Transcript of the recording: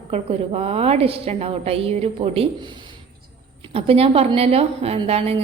മക്കൾക്ക് ഒരുപാട് ഇഷ്ടമുണ്ടാവും കേട്ടോ ഈ ഒരു പൊടി. അപ്പോൾ ഞാൻ പറഞ്ഞല്ലോ എന്താണ്.